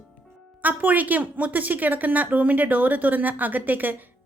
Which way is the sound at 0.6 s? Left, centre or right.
Right.